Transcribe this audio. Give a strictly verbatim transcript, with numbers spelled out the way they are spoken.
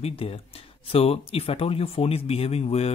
Be there. So if at all your phone is behaving weird.